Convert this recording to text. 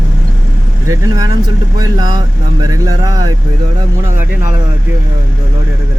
Return வேணாம்னு சொல்லிட்டு போயிடலாம். நம்ம ரெகுலராக இப்போ இதோட மூணாவது வாட்டியும் நாலாவது வாட்டியும் இந்த லோடு எடுக்கிறேன்.